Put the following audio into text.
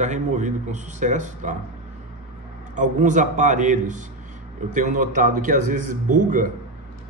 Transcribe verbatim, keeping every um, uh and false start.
Removido com sucesso, tá? Alguns aparelhos eu tenho notado que às vezes buga.